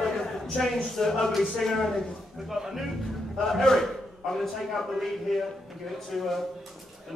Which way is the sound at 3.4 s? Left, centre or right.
Centre.